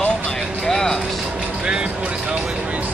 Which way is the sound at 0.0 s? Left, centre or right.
Left.